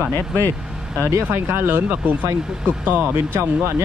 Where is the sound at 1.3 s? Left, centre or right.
Right.